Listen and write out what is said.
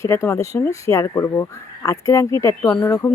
সেটা তোমাদের সঙ্গে শেয়ার করব। আজকের আংটিটা একটু অন্যরকম।